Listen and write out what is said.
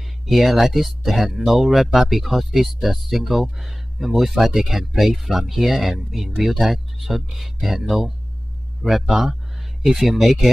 Here like this, they have no red bar because this is the single movie file they can play from here and in real time, so they have no red bar. If you make it.